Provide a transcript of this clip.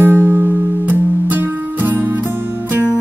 (no speech)